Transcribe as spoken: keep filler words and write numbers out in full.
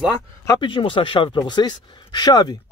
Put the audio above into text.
Lá, rapidinho mostrar a chave para vocês. Chave.